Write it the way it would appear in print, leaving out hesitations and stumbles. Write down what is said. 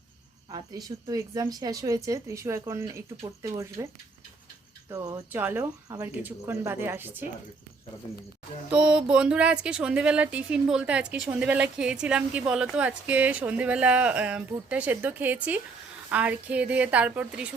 আর ত্রিশুর তো এক্সাম শেষ হয়েছে, ত্রিশু এখন একটু পড়তে বসবে। তো চলো আবার কিছুক্ষণ বাদে আসছি। তো বন্ধুরা, আজকে সন্ধেবেলা টিফিন বলতে আজকে সন্ধেবেলা খেয়েছিলাম কি বলো তো, আজকে সন্ধেবেলা ভুট্টা সেদ্ধ খেয়েছি। আর খেয়ে দিয়ে তারপর ত্রিশু।